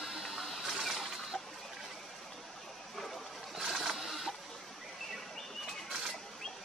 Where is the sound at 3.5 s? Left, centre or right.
Centre.